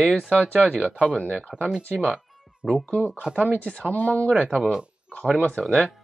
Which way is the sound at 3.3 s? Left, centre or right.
Left.